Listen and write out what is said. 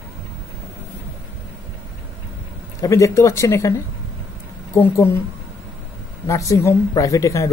আপনি দেখতে পাচ্ছেন এখানে কোন কোন nursing home private এখানে।